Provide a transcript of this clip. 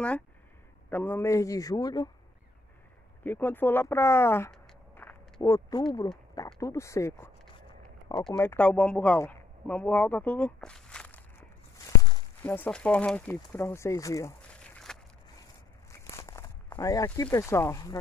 Né? Estamos no mês de julho. E quando for lá para outubro, tá tudo seco. Ó como é que tá o bamburral. O bamburral tá tudo nessa forma aqui, para vocês verem, ó. Aí aqui, pessoal, pra